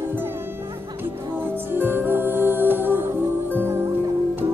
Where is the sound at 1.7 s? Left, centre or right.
Right.